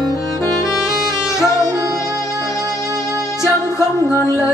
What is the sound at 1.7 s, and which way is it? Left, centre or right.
Music, right.